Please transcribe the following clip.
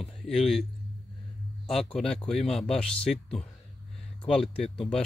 Ili ako neko ima baš sitnu, kvalitetnu.